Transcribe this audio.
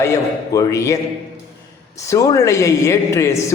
பயம் ஒழிய சூழ்நிலையை ஏற்று.